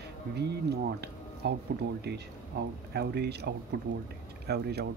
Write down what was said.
V naught output voltage, average output voltage, average.